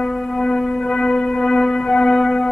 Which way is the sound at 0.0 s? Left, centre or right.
Centre.